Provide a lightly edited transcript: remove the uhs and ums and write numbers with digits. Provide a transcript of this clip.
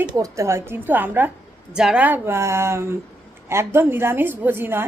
করতে হয়। কিন্তু আমরা যারা একদম নিরামিষ ভোজি নয়।